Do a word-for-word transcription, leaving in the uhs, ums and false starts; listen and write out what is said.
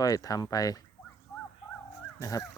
อยๆทำไป นะครับ